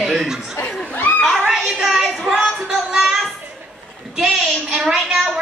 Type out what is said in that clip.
Jeez. All right, you guys, we're on to the last game, and right now we're